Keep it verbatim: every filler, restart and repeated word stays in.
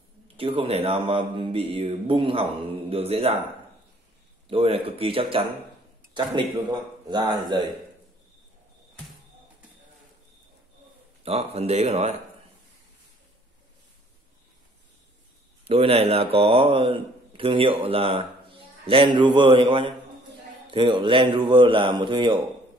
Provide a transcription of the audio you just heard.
Chứ không thể nào mà bị bung hỏng được dễ dàng. Đôi này cực kỳ chắc chắn, chắc nịch luôn các bác, da thì dày. Đó, phần đế của nó này. Đôi này là có thương hiệu là Land Rover nha các bác nhé. Thương hiệu Land Rover là một thương hiệu.